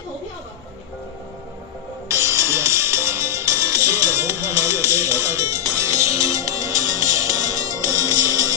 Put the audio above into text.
投票吧。是啊，这马就予阮看觅你的底图到底是啥。